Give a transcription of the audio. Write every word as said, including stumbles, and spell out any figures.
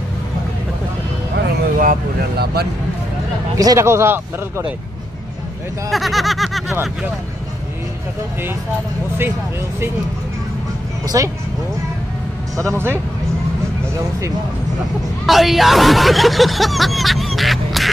Ano may gwapo ng laban. Kisay dako sa Meralco day. Eh, ta. Isa man? Si sa to, si Jose, si Jose. Jose? Oo. Sada Jose? Dagang Jose. Ay!